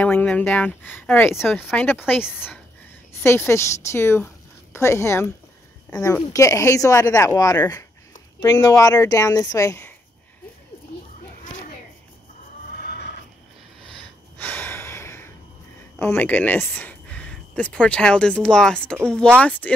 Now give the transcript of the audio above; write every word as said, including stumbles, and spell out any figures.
Them down. All right, so find a place safe-ish to put him, and then get Hazel out of that water. Bring the water down this way. Oh my goodness. This poor child is lost. Lost in